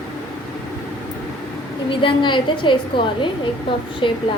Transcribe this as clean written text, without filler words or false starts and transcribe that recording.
ఈ విధంగా అయితే చేసుకోవాలి egg puff shape లాగా.